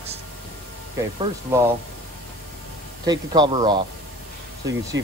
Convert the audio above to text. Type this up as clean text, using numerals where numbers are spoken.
Okay, first of all, take the cover off so you can see.